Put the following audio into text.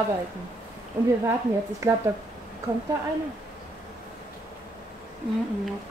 Arbeiten. Und wir warten jetzt. Ich glaube, da kommt da einer.